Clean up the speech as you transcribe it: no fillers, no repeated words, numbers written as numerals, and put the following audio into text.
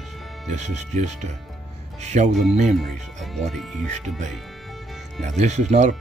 This is just to show the memories of what it used to be. Now, this is not a